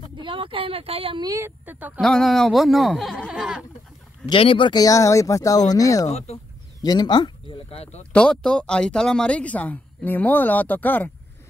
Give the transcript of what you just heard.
Digamos que me cae a mí, te toca. No, no, no, vos no. Jenny, porque ya se va a ir para Estados Unidos. Jenny, ¿ah? Toto, ahí está la Marixa. Ni modo, la va a tocar.